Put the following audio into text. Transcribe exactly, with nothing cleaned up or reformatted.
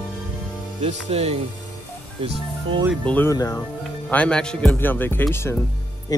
This thing is fully blue now. I'm actually gonna be on vacation in